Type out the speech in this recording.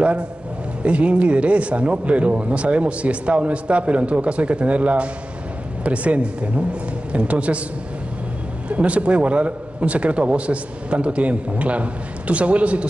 Es bien lideresa, ¿no? Pero no sabemos si está o no está, pero en todo caso hay que tenerla presente, ¿no? Entonces, no se puede guardar un secreto a voces tanto tiempo, ¿no? Claro. Tus abuelos y tus